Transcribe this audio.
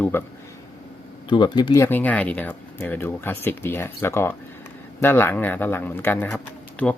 ดูแบบเรียบๆง่ายๆดีนะครับดูคลาสสิกดีฮะแล้วก็ ด้านหลังอ่ะด้านหลังเหมือนกันนะครับ ตัว